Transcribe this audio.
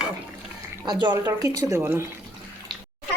আর জল টল কিচ্ছু দেবো না।